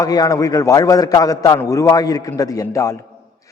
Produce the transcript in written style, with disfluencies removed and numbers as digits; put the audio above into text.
வகையான உயிர்கள் வாழ்வதற்காகத்தான் உருவாகி இருக்கின்றது என்றால்,